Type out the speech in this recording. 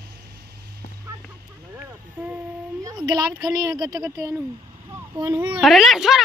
गुलाब खनी है गते गते अनु ओनहु। अरे ना छोरा।